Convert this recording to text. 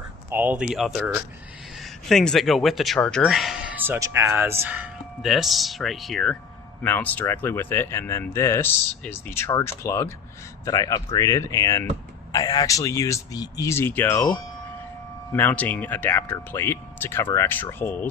All the other things that go with the charger, such as this right here, mounts directly with it, and then this is the charge plug that I upgraded, and I actually used the EasyGo mounting adapter plate to cover extra holes.